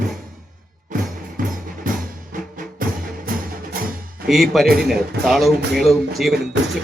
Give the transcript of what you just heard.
ഈ പരേഡിന് താളവും മേളവും ജീവനും ദൃശ്യ.